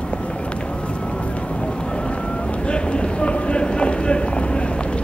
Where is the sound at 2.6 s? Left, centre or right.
Left.